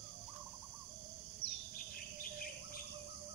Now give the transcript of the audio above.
(no speech)